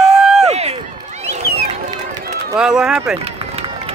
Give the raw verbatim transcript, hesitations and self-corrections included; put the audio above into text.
Well, what happened?